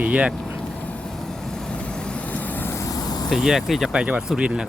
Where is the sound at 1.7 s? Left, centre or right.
Left.